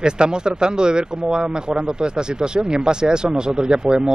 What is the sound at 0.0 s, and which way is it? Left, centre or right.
Speech, right.